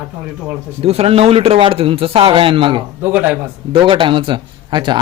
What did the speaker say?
8-9 litre वाढतं. दिवसाला 9 litre वाढतं तुमचं सहा गायांमागे? दोघं टायमाचं. दोघं टायमाचं, अच्छा.